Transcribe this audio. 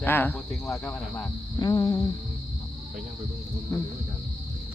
แต่ พูดถึงว่าก็อันนั้นมาก อืม ไปยังไปเบิ่งผมอาจารย์